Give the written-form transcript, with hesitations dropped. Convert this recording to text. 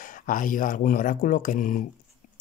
Hay algún oráculo que